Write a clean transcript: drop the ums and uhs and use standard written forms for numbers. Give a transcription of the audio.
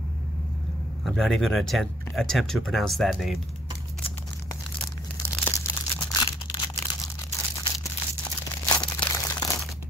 I'm not even going to attempt to pronounce that name.